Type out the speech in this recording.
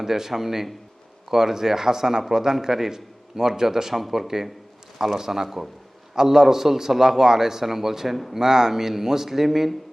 আপনাদের সামনে কর্জে হাসানা প্রদানকারীর মর্যাদা সম্পর্কে আলোচনা করব। আল্লাহ রসুল সাল্লাল্লাহু আলাইহি সাল্লাম বলছেন, মা মিন মুসলিমিন।